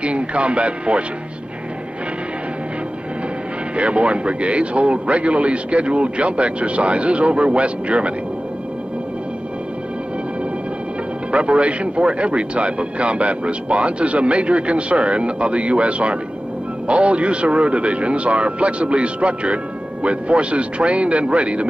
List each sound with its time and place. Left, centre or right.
0.0 s speech: right
3.7 s speech: right
11.3 s speech: right